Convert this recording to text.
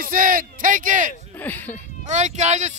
Jason, take it! All right, guys, it's